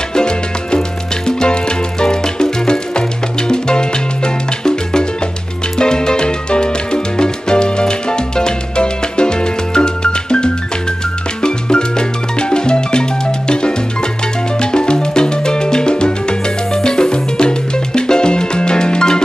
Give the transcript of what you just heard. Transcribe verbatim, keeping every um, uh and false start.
(no speech)